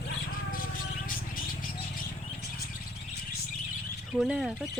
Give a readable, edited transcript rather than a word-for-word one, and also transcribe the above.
Huv na, koj.